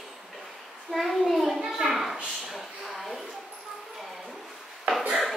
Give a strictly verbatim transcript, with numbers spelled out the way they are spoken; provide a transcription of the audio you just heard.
My name is I N.